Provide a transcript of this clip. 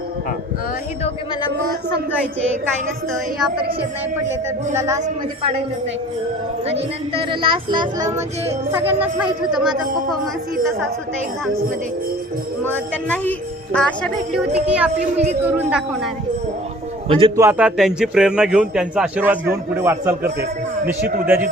हे दोघे मला मग समजवायचे, काय नसतं, ह्या परीक्षेत नाही पडले तर तुला लास्टमध्ये पाडायचंच आहे. आणि नंतर लास्टला म्हणजे सगळ्यांनाच माहीत होतं माझा परफॉर्मन्स ही तसाच होता एक्झाम्समध्ये. मग त्यांनाही आशा भेटली होती की आपली मुलगी करून दाखवणार आहे. म्हणजे तू आता त्यांची प्रेरणा घेऊन, त्यांचा आशीर्वाद घेऊन पुढे वाटचाल करतेस. निश्चित उद्याची.